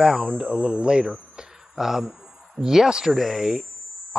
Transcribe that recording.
Found a little later. Yesterday,